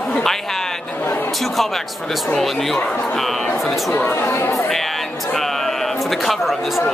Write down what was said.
I had two callbacks for this role in New York for the tour, and for the cover of this role.